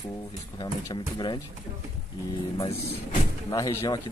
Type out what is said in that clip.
O risco realmente é muito grande, mas na região aqui.